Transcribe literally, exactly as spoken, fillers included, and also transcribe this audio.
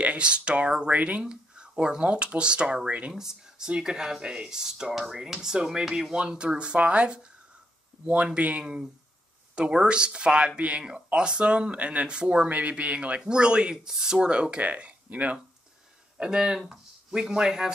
A star rating or multiple star ratings. So you could have a star rating. So maybe one through five, one being the worst, five being awesome, and then four maybe being like really sorta okay, you know? And then we might have